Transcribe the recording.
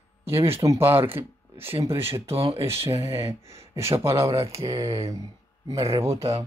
Y he visto un par que siempre esa palabra que me rebota.